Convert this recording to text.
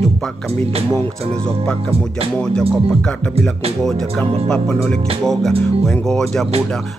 Paka mindo monks anaweza paka moja moja kwa pakata bila kungoja, kama papa nole kiboga wengoja buda.